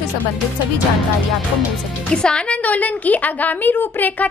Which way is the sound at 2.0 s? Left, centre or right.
Centre.